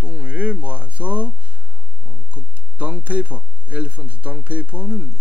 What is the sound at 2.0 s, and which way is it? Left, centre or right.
Speech, right.